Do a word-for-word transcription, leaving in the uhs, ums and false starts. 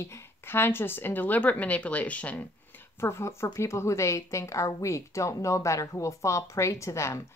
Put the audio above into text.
Conscious and deliberate manipulation for, for people who they think are weak, don't know better, who will fall prey to them.